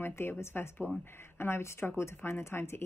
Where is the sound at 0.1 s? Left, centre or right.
Left.